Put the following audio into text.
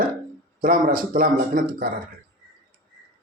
துலாம் ராசி துலாம் லக்னத்துக்காரர்கள்.